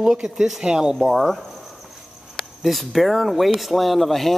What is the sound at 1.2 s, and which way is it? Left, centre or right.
A man's voice, centre.